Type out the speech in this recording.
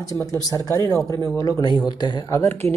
मतलब सरकारी नौकरी में वो लोग नहीं होते हैं। अगर किन्हीं।